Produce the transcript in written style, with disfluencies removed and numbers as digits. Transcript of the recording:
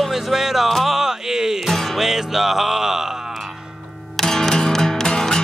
Home is where the heart is. Where's the heart?